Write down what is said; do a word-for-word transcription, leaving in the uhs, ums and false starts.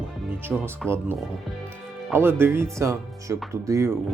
Нічого складного. Але дивіться, щоб туди.